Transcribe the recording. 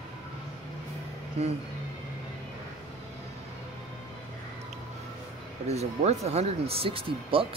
But is it worth 160 bucks?